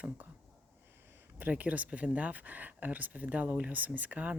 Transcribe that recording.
Про які розповідала Ольга Сумська.